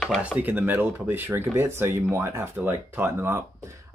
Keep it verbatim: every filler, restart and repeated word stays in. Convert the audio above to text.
Plastic and the metal will probably shrink a bit, so you might have to like tighten them up.